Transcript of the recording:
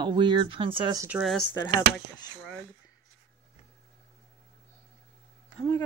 Weird princess dress that had like a shrug. Oh my god.